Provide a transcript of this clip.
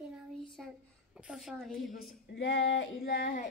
لا إله.